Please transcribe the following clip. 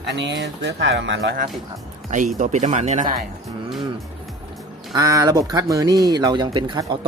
อันนี้ซื้อขายประมาณ150ครับ ไอตัวปิดน้ำมันเนี่ยนะ ใช่ครับ ระบบคลัตช์มือนี่เรายังเป็นคลัตช์ออโ